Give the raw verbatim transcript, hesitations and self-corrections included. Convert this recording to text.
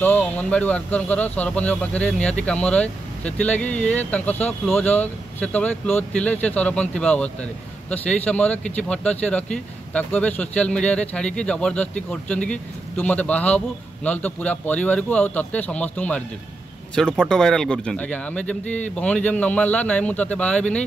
ତ ଅଙ୍ଗନବାଡ଼ି ୱାର୍କରଙ୍କର ସରପଞ୍ଚଙ୍କ ପାଖରେ ନିହାତି କାମ ରହେ, ସେଥିଲାଗି ଇଏ ତାଙ୍କ ସହ କ୍ଲୋଜ୍, ସେତେବେଳେ କ୍ଲୋଜ୍ ଥିଲେ ସେ ସରପଞ୍ଚ ଥିବା ଅବସ୍ଥାରେ। ତ ସେଇ ସମୟରେ କିଛି ଫଟୋ ସେ ରଖି ତାକୁ ଏବେ ସୋସିଆଲ ମିଡ଼ିଆରେ ଛାଡ଼ିକି ଜବରଦସ୍ତି କରୁଛନ୍ତି କି ତୁ ମୋତେ ବାହା ହେବୁ, ନହେଲେ ତ ପୁରା ପରିବାରକୁ ଆଉ ତତେ ସମସ୍ତଙ୍କୁ ମାରିଦେବି। ସେଠୁ ଫଟୋ ଭାଇରାଲ କରୁଛନ୍ତି। ଆଜ୍ଞା, ଆମେ ଯେମିତି ଭଉଣୀ ଯେମିତି ନ ମାନିଲା, ନାଇଁ ମୁଁ ତତେ ବାହା ହେବିନି।